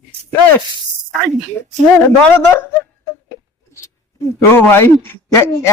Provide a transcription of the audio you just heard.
ধরো ধর। ও ভাই।